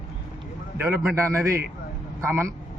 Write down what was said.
Development అనేది common.